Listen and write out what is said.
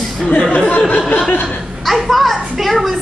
I thought there was